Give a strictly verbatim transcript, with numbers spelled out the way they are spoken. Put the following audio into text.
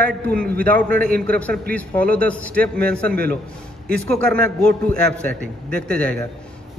To without encryption please follow the step mention below. इसको करना है go to app setting, देखते जाएगा।